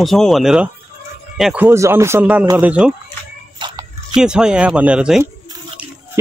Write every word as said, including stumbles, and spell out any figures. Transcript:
आउँछौँ भनेर यहाँ खोज अनुसन्धान गर्दैछौँ, के छ यहाँ भनेर चाहिँ।